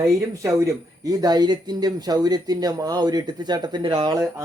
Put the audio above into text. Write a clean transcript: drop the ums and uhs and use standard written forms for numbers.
ധൈര്യം, ശൗര്യം, ഈ ധൈര്യത്തിന്റെയും ശൗര്യത്തിന്റെയും ആ ഒരു എടുത്തുചാട്ടത്തിന്റെ ഒരാള്.